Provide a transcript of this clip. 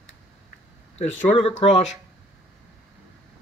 It's sort of a cross.